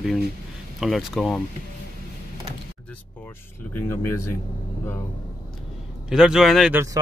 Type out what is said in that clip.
Now let's go home. This Porsche looking amazing. Wow. इधर जो है ना, इधर।